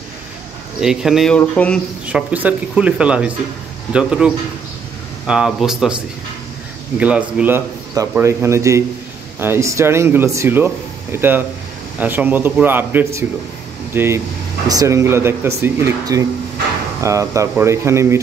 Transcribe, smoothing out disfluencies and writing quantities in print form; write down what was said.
এইখানে ওরকম সব কিছু আর কি খুলে ফেলা হয়েছে যতটুকু বুঝতেছি, গ্লাসগুলা। তারপরে এখানে যেই স্টিয়ারিংগুলো ছিল এটা সম্ভবত পুরো আপডেট ছিল, যেই স্টিয়ারিংগুলো দেখতেছি ইলেকট্রিক। তারপরে এখানে মিটার।